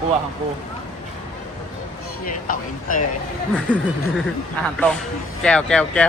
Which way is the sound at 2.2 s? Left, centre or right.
Left.